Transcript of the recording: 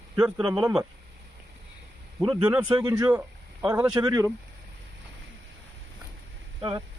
4 gram falan var. Bunu dönem soyguncu arkadaşa veriyorum. Evet.